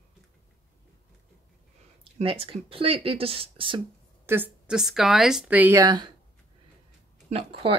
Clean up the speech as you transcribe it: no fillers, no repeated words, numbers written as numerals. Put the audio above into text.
And that's completely disguised the not quite